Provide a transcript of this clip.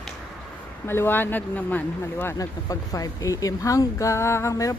Maliwanag naman. Maliwanag na pag 5 a.m. hanggang meron.